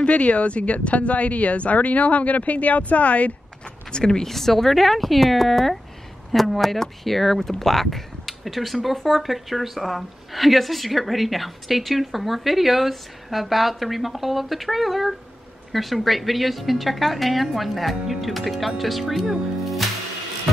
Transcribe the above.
Videos, you can get tons of ideas. I already know how I'm gonna paint the outside. It's gonna be silver down here and white up here with the black. I took some before pictures. I guess I should get ready now. Stay tuned for more videos about the remodel of the trailer. Here's some great videos you can check out and one that YouTube picked out just for you.